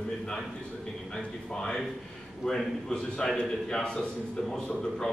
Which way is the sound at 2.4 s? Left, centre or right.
Centre.